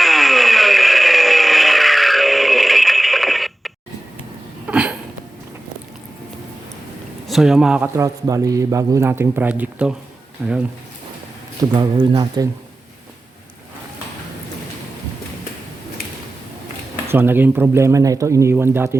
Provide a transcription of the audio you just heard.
So yung mga katrots, bali bago nating project to. Ayun. Ito gagawin natin. So naging problema na ito, iniwan dati.